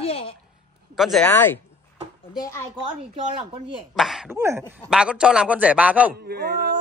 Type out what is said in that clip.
Con rể ai? Ở đây ai có thì cho làm con rể. Bà đúng là. Bà có cho làm con rể bà không?